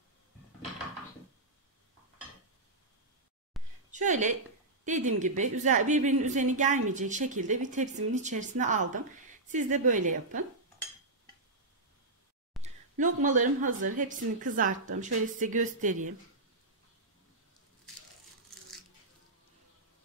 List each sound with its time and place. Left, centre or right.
3.6 s a sound: centre
3.9 s a woman's voice: right
12.6 s a woman's voice: right